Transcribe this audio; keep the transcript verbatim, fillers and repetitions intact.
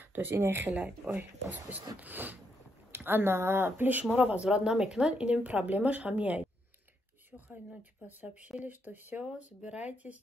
То есть ина хелай, ой, ана пули шуморо возврат намекунанд. Инами проблемаш ҳамияй. Все, ну, типа, сообщили, что все, собирайтесь.